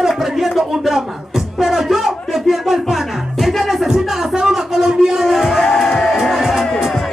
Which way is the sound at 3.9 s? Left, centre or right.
Centre.